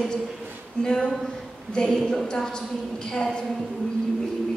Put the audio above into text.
No, they looked after me and cared for me really, really, really.